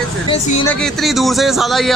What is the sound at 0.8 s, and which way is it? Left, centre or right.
Speech, centre.